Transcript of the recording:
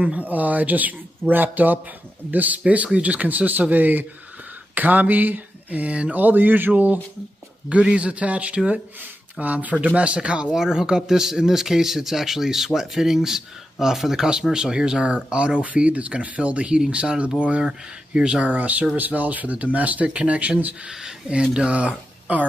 I just wrapped up. This basically just consists of a combi and all the usual goodies attached to it. For domestic hot water hookup, in this case, it's actually sweat fittings for the customer. So here's our auto feed that's going to fill the heating side of the boiler. Here's our service valves for the domestic connections, and our